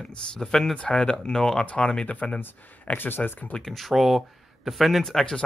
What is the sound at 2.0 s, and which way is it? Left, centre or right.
Speech, left.